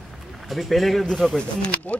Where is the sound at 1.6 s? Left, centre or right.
Left.